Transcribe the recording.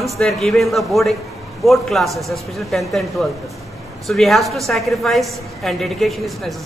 They are giving the board classes, especially 10th and 12th. So we have to sacrifice and dedication is necessary.